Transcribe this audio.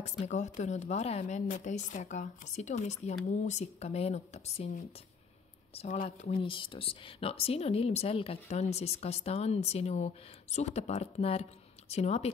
Me kohtunud varem enne teistega sidumist ja muusika meenutab sind. Sa oled unistus. No siin on ilmselgelt on siis, kas ta on sinu suhtepartner, sinu.